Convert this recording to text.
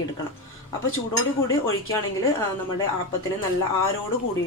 എടുക്കണം. അപ്പോൾ ചൂടോട് കൂടി ഒഴിക്കുകയാണെങ്കിൽ നമ്മുടെ ആപ്പത്തിന് നല്ല ആരോട് കൂടി.